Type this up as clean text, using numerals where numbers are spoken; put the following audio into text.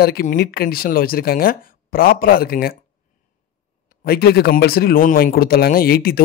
இருக்குது. மினிட் கண்டிஷனில் வச்சுருக்காங்க. ப்ராப்பராக இருக்குங்க. வெஹிக்கிளுக்கு கம்பல்சரி லோன் வாங்கி கொடுத்துடலாங்க. 80,000.